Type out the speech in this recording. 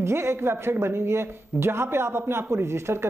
ये एक वेबसाइट बनी हुई है जहां पे आप अपने आप को रजिस्टर कर।